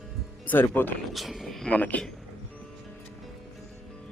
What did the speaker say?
సరిపోతుండొచ్చు మనకి.